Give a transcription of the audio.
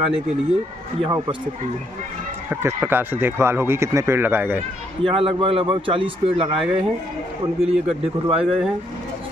लगाने के लिए यहाँ उपस्थित हुई है। किस प्रकार से देखभाल होगी, कितने पेड़ लगाए गए? यहाँ लगभग 40 पेड़ लगाए गए हैं, उनके लिए गड्ढे खुदवाए गए हैं।